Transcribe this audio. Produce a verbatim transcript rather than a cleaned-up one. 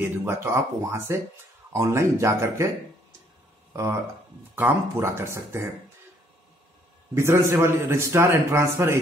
दे दूंगा, तो आप वहां से ऑनलाइन जा करके काम पूरा कर सकते हैं। वितरण सेवा registrar and transfer.